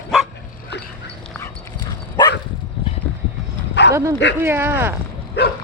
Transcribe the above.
너는 누구야?